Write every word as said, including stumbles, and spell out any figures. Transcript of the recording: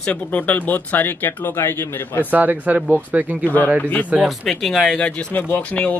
से टोटल बहुत सारे कैटलॉग आएंगे मेरे पास। ये सारे के सारे बॉक्स पैकिंग की वैरायटीज है हाँ, with sir यहाँ। बॉक्स पैकिंग आएगा, जिसमें बॉक्स नहीं है वो।